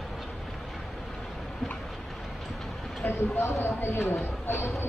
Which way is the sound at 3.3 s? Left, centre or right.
Left.